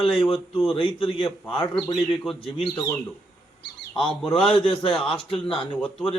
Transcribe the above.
ಇವತ್ತು ರೈತರಿಗೆ ಪಾಡ್ರು ಬೆಳಿಬೇಕು ಅಂತ ಜಮೀನು ತಗೊಂಡು ಆ ಮೊರಾರ್ಜಿ ದೇಸಾಯಿ ಹಾಸ್ಟೆಲ್ನ ನೀವು ಒತ್ತುವರಿ.